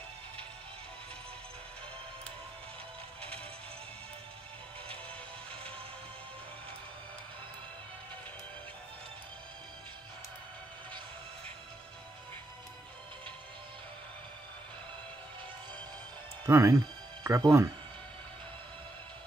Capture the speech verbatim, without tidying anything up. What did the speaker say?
Come on, man. Grapple on.